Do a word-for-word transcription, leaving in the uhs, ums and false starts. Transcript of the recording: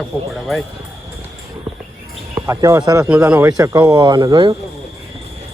રાખવું પડે ભાઈ. આ કેવો સરસ મજાનો વૈશાખ કવો અને જોયું.